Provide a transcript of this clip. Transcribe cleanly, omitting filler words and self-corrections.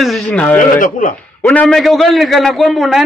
Ishi na wewe. Chakula. Unamega ugali kana kwamba unaenda.